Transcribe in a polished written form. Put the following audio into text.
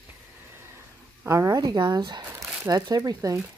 Alrighty guys, that's everything.